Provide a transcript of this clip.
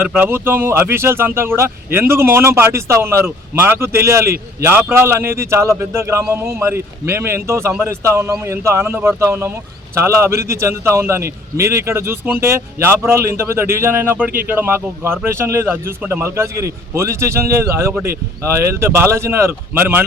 మరి ప్రభుత్వము అఫీషియల్స్ అంతా కూడా ఎందుకు మౌనం పాటిస్తూ ఉన్నారు మాకు తెలియాలి. యాప్రాల్ అనేది చాలా పెద్ద గ్రామము. మరి మేము ఎంతో సంబరిస్తూ ఉన్నాము, ఎంతో ఆనందపడుతూ ఉన్నాము, చాలా అభివృద్ధి చెందుతూ ఉందని. మీరు ఇక్కడ చూసుకుంటే యాప్రాల్ ఇంత పెద్ద డివిజన్ అయినప్పటికీ ఇక్కడ మాకు కార్పొరేషన్ లేదు. అది చూసుకుంటే మల్కాజ్గిరి పోలీస్ స్టేషన్ లేదు. అదొకటి వెళ్తే బాలాజీ నగర్ మరి.